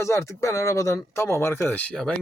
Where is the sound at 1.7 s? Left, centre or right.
Centre.